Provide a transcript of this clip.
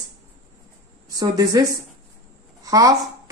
So this is half.